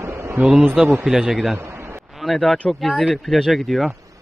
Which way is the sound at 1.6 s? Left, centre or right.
Right.